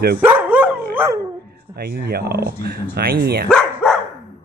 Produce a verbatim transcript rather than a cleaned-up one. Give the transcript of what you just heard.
I know. I know.